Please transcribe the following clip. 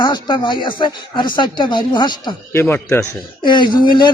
হাঁসটা ভাই আছে আর চারটা বাইরে হাঁসটা। কে মারতে আসে? এই জুয়েলের।